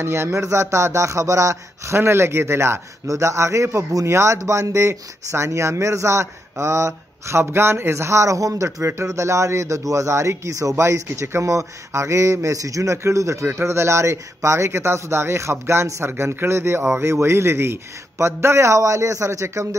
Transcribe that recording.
ثانیه مرزا ته دا خبره ښه نه لګېدله، نو د هغې په بنیاد باندې ثانیه مرزا خفګان اظهار هم د ټویټر د لارې د 2021 او 22 کې چې کوم هغې میسجونه کړي د ټویټر د لارې، په هغې کې تاسو د هغې خفګان څرګند کړی دی او هغې ویلی دی. په دغه حوالې سره چې کوم.